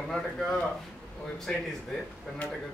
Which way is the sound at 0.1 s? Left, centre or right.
Centre.